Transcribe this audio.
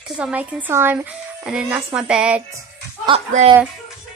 Because I'm making slime, and then that's my bed up there.